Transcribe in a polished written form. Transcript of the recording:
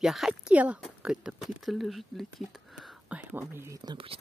Я хотела. Какая-то птица лежит, летит. Ай, вам не видно будет.